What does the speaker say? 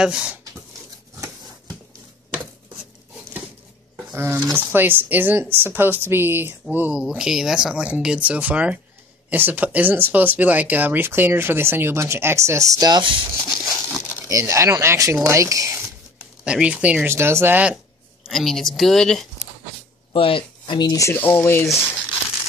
This place isn't supposed to be... Whoa, okay, that's not looking good so far. It isn't supposed to be like Reef Cleaners where they send you a bunch of excess stuff. And I don't actually like that Reef Cleaners does that. I mean, it's good, but, I mean, you should always